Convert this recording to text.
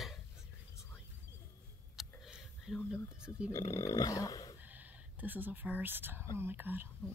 Seriously. I don't know if this is even gonna come out. This is a first. Oh my god.